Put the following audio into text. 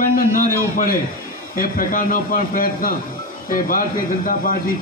ન રહેવું પડે એ પ્રકારનો પણ પ્રયત્ન એ ભારતીય જનતા પાર્ટી.